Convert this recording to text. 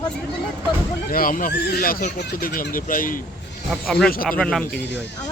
হসপিটালে কত বললে? হ্যাঁ, আমরা হসপিটালে আসার পর তো দেখলাম যে প্রায় আপনার নাম কি দিদিভাই?